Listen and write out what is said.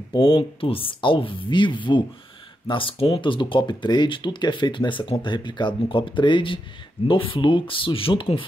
Pontos ao vivo nas contas do CopyTrade, tudo que é feito nessa conta replicado no CopyTrade, no fluxo, junto com o